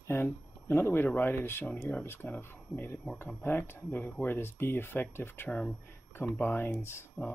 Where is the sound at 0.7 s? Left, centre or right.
Left.